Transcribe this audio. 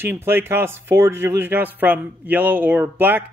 Play cost, 4 Digivolution cost from yellow or black.